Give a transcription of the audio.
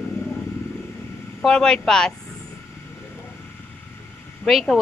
Forward pass. Breakaway.